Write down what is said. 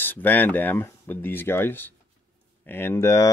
Vandham with these guys. And